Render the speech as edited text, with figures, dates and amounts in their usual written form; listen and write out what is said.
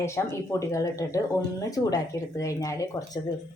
ശേഷം ഈ പൊടികളിട്ടിട്ട് ഒന്ന് ചൂടാക്കി എടുത്തു കഴിഞ്ഞാൽ കുറച്ച് ദിവസം.